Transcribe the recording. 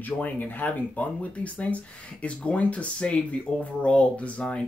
Enjoying and having fun with these things is going to save the overall design.